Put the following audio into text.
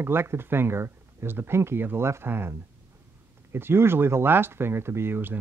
Neglected finger is the pinky of the left hand. It's usually the last finger to be used in